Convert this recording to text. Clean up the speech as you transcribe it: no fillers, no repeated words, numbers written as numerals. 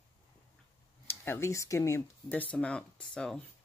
At least give me this amount. So.